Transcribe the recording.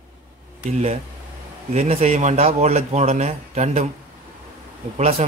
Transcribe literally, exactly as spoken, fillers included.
இல்லை. இது என்ன செய்ய மாட்டா, வோல்டேஜ் போன உடனே ரெண்டும் ப்ளஸ்.